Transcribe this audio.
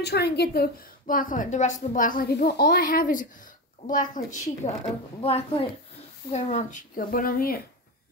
Try and get the blacklight, the rest of the blacklight people. All I have is blacklight Chica, or blacklight Glamrock Chica, but I'm here.